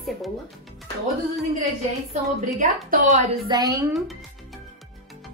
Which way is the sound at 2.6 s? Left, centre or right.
Right.